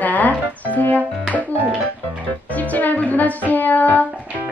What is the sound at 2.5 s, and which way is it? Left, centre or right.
Music, left.